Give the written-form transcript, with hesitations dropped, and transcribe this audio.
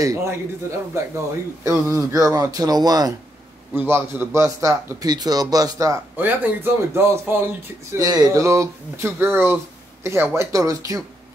I like it did to the other black dog. It was this girl around 10:01. We was walking to the bus stop, the P12 bus stop. Oh yeah, I think you told me dogs falling, you kick the shit out of the Yeah, the little two girls, they had white thought it was cute.